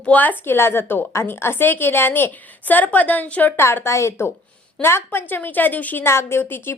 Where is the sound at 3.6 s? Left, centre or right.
Left.